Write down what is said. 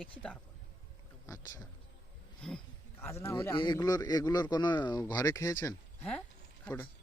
দেখি তারপরে। আচ্ছা। কাজ না হলে এগুলোর কোনো ঘরে খেয়েছেন? হ্যাঁ। ওটা?